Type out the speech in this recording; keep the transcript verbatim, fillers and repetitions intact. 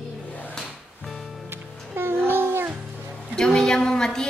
Yo me llamo Matías.